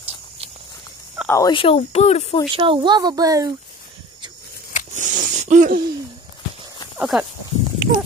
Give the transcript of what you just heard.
Oh, it's so beautiful, so lovable. Okay.